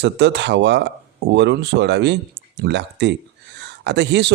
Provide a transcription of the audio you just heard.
सतत हवा वरून सोडावी लागते. आता ही.